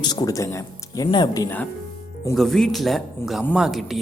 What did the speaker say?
Tips கொடுத்தேங்க. என்ன அப்படின்னா, உங்கள் வீட்டில் உங்கள் அம்மா கிட்டேயும்.